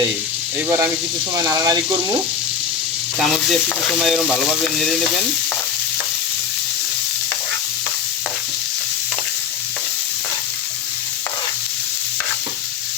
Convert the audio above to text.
এইবার আমি কিছু সময় নাড়ানাড়ি করবো, চামচ দিয়ে কিছু সময় এরকম ভালোভাবে নেড়ে নেবেন।